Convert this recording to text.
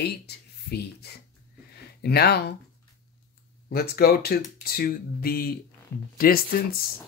8 feet. Now, let's go to the distance.